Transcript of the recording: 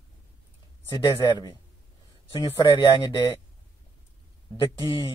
Ci désert bi, suñu frère yaa ngi dee dëkki.